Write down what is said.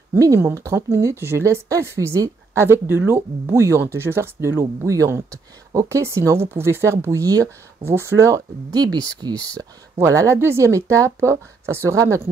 Minimum 30 minutes, je laisse infuser avec de l'eau bouillante. Je verse de l'eau bouillante. Ok, sinon vous pouvez faire bouillir vos fleurs d'hibiscus. Voilà, la deuxième étape, ça sera maintenant.